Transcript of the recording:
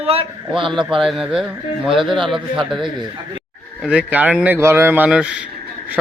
ও আল্লাহ পাড়ায় নেবে, মহিলাদের আল্লাহ তো ছাড়তে দেখি। যে কারেন্ট নেই, গরমে মানুষ।